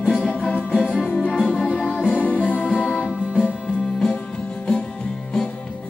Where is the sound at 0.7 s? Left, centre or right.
Centre.